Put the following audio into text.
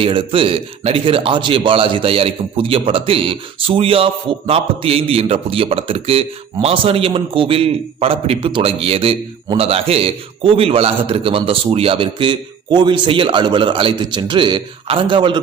அடுத்து நடிகர் RJ Balaji தயாரிக்கும் புதிய படத்தில் சூர்யா 45 என்ற புதிய படத்திற்கு மாசாணியம்மன் கோவில் படப்பிடிப்பு தொடங்கியது. முன்னதாக கோவில் வளாகத்திற்கு வந்த சூர்யாவிற்கு கோவில் செயல் அலுவலர் அழைத்துச் சென்று அறங்காவலர்.